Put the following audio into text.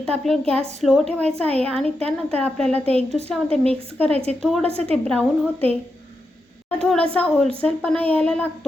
तर आपल्याला gas slow ठेवायचा आहे आणि त्यानंतर आपल्याला ते एक दुसऱ्यामध्ये मिक्स करायचे. थोडंसं ते ब्राऊन होते, थोडासा ओलसरपणा यायला लागतो.